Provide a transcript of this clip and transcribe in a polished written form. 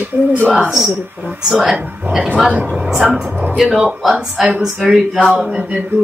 To us. So at one, some, you know, once I was very down and then Guru